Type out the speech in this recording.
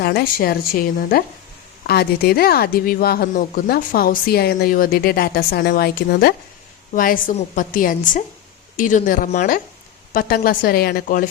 ആണ് ഷെയർ ചെയ്യുന്നത്. ആദ്യത്തേത് ആദ്യ വിവാഹം നോക്കുന്ന ഫൗസിയ എന്ന യുവതിയുടെ ഡാറ്റാസാണ് വായിക്കുന്നത്. വയസ്സ് 35, ഇരുനിറമാണ്. 10ാം ക്ലാസ് വരെയാണ്.